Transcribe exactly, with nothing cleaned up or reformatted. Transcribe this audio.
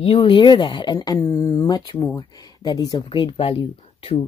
You'll hear that and, and much more that is of great value to.